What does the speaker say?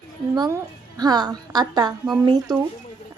मग हां, आता मम्मी तू.